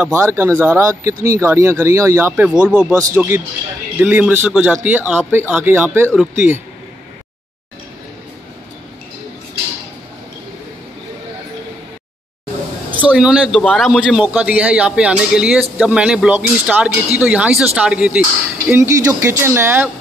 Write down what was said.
बाहर का नज़ारा, कितनी गाड़ियाँ खड़ी हैं और यहाँ पे वोल्वो बस जो कि दिल्ली अमृतसर को जाती है, आप पे आके यहाँ पे रुकती है। सो इन्होंने दोबारा मुझे मौका दिया है यहाँ पे आने के लिए। जब मैंने ब्लॉगिंग स्टार्ट की थी तो यहाँ ही से स्टार्ट की थी। इनकी जो किचन है।